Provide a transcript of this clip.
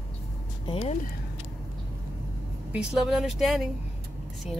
And peace, love, and understanding. See you.